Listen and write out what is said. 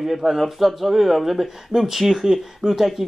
Wie pan, obserwował, żeby był cichy, był taki.